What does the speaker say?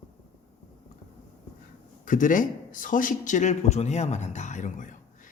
그들의 서식지를 보존해야만 한다. 이런 거예요.